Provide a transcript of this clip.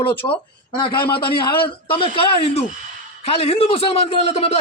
બોલો છો અને આ ગાય માતાની હારે તમે કયા હિન્દુ? ખાલી હિન્દુ મુસલમાન કરો એટલે તમે બધા.